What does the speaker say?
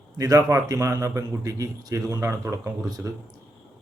നിദ ഫാത്തിമ എന്ന പെൺകുട്ടിക്ക് ചെയ്തുകൊണ്ടാണ് തുടക്കം കുറിച്ചത്.